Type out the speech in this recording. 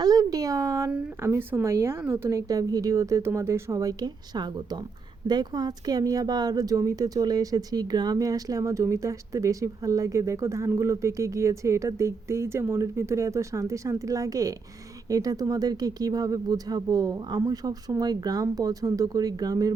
Hello everyone, আমি সুমাইয়া। নতুন একটা ভিডিওতে তোমাদের সবাইকে স্বাগতম। দেখো, আজকে আমি আবার জমিতে চলে এসেছি। গ্রামে আসলে আমার জমিতে আসতে বেশি ভাল লাগে। দেখো ধানগুলো পেকে গিয়েছে, এটা দেখতেই যে মনের ভিতরে এত শান্তি শান্তি লাগে, এটা তোমাদেরকে কিভাবে বোঝাবো। আমি সব সময় গ্রাম পছন্দ করি, গ্রামের।